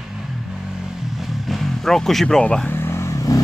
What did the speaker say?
Rocco ci prova.